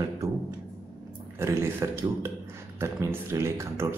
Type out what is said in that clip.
To relay circuit, that means relay control.